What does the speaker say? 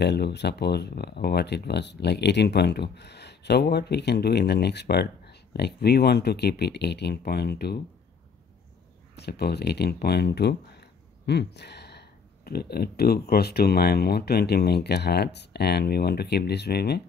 Value, suppose what it was, like 18.2. So what we can do in the next part, like we want to keep it 18.2, suppose 18.2, 2 cross 2 MIMO, 20 megahertz, and we want to keep this way.